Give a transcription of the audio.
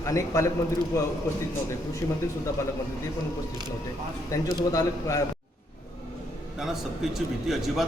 अनेक पालकमंत्री उपस्थित नव्हते, कृषी मंत्री सुद्धा, पालकमंत्री ते पण उपस्थित नव्हते. त्यांच्यासोबत आलं. त्यांना सत्तेची भीती अजिबात.